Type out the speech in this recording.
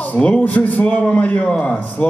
Слушай слово мое, слово.